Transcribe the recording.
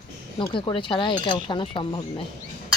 নৌকে করে ছাড়া এটা ওঠানো সম্ভব নয়।